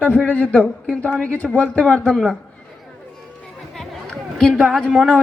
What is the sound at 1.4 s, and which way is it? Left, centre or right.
Speech, left.